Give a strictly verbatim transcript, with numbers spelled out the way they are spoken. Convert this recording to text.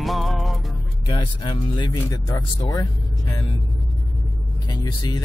Guys, I'm leaving the drugstore, and can you see?